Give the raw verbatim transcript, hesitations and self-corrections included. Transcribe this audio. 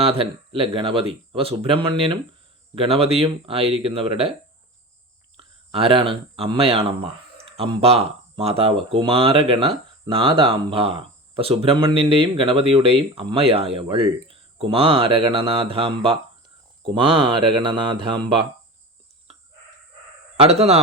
അല്ലെ, ഗണപതി. അപ്പോൾ സുബ്രഹ്മണ്യനും ഗണപതിയും ആയിരിക്കുന്നവരുടെ ആരാണ്? അമ്മയാണമ്മ. അംബ മാതാവ്. കുമാരഗണ നാദാംബ. അപ്പൊ സുബ്രഹ്മണ്യന്റെയും ഗണപതിയുടെയും അമ്മയായവൾ കുമാരഗണനാഥാംബ. കുമാരഗണനാഥാംബ. അടുത്ത.